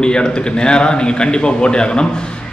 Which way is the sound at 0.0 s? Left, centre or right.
Left.